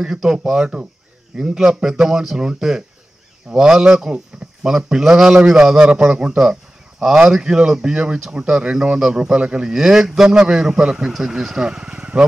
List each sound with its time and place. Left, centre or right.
0.0 s a man's voice: centre
0.6 s a man's voice: centre